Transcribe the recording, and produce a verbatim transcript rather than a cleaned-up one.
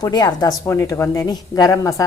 ಪುಡಿ ಅರ್ಧ ಸ್ಪೂನ್ ಇಟ್ಕೊಂಡೇನಿ. ಗರಂ ಮಸಾಲ.